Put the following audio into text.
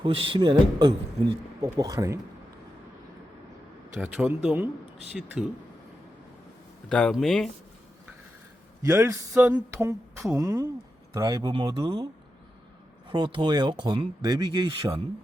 보시면은 어휴, 문이 뻑뻑하네. 자, 전동 시트, 그 다음에 열선 통풍, 드라이브 모드, 풀 오토 에어컨, 내비게이션.